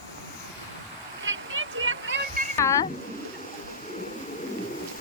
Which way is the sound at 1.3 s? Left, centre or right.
Right.